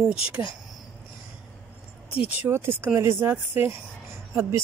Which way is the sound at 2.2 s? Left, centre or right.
Right.